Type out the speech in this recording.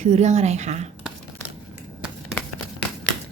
คือเรื่องอะไรคะ?